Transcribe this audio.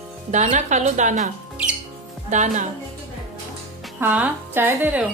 दाना खा लो, दाना दाना। हाँ चाय दे रहे हो?